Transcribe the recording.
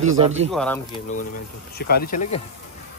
जी आराम किए लोगों ने, शिकारी चले गए।